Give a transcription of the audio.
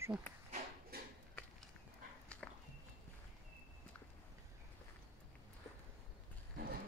Şu.